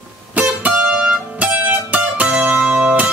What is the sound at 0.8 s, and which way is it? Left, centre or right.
Music, centre.